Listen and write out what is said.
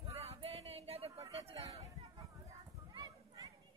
ఒరే అభయ్, ఏం కాదు, కొట్టొచ్చురా.